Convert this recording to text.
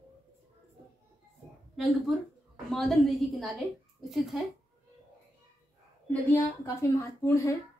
रंगपुर मादर नदी के किनारे स्थित है। नदियाँ काफ़ी महत्वपूर्ण हैं।